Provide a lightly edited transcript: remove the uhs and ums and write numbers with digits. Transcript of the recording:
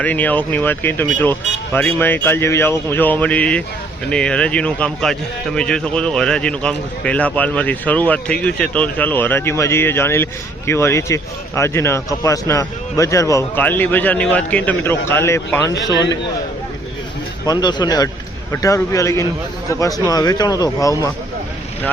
ભારીની આવકની વાત કરીએ તો મિત્રો, ભારીમાં કાલ જેવી જ આવક જોવા મળી રહી છે અને હરાજીનું કામકાજ તમે જોઈ શકો છો. હરાજીનું કામ પહેલાં પાલમાંથી શરૂઆત થઈ ગયું છે. તો ચાલો હરાજીમાં જઈએ, જાણી લઈએ કેવા રહે છે આજના કપાસના બજાર ભાવ. કાલની બજારની વાત કરીએ તો મિત્રો, કાલે 500 ને 1518 રૂપિયા લગીન કપાસમાં વેચાણો હતો ભાવમાં.